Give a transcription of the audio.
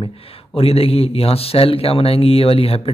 और ये देखिए यहाँ सेल क्या बनाएंगी, ये वाली।